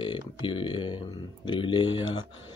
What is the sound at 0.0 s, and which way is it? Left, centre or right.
Speech, left.